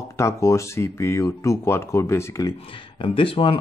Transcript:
Octa-core CPU, 2 quad-core basically. And this one